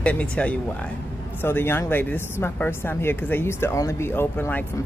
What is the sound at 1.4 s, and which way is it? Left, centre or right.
Speech, left.